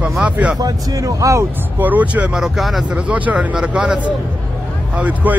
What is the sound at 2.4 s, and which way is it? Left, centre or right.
Speech, centre.